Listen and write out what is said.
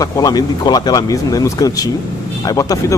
Cola mesmo, de colar tela mesmo, né? Nos cantinhos. Aí bota a fita.